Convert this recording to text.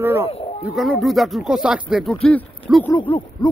No. You cannot do that. It will cause accident. Otis, look, look, look, look.